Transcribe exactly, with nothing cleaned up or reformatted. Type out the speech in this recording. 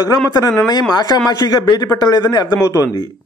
రఘురామ తన నిర్ణయం ఆషామాషీగా బయటపెట్టలేదని అర్థమవుతోంది.